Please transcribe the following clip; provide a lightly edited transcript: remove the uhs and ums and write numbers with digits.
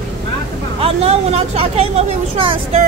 I know when I came up here was trying to stir.